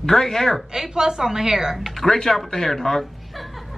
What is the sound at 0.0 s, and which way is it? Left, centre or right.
Speech, centre.